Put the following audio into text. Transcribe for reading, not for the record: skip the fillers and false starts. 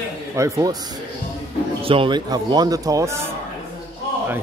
All right, folks, John Wick have won the toss, and